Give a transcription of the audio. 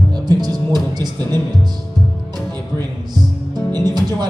A picture's more than just an image. It brings individuality.